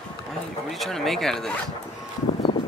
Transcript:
What are you trying to make out of this?